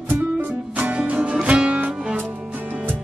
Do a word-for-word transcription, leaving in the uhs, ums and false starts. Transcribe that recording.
(no speech)